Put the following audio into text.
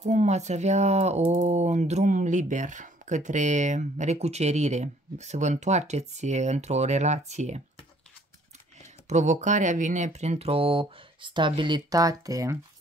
Cum ați avea un drum liber către recucerire, să vă întoarceți într-o relație. Provocarea vine printr-o stabilitate.